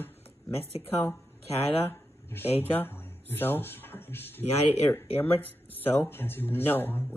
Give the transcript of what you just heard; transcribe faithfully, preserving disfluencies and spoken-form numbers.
Mexico, Canada, Asia, so United Arab Emirates, so no.